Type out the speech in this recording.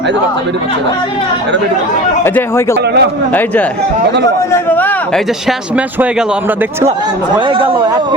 এই যে হয়ে গেল, এই যে শেষ ম্যাচ হয়ে গেল, আমরা দেখছিলাম হয়ে গেল।